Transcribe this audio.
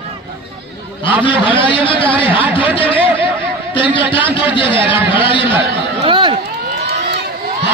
आप लोग घबराइए मत, अरे हाथ तोड़ देंगे तो इनका टांग तोड़ दिया जाएगा, आप घबराइए मत।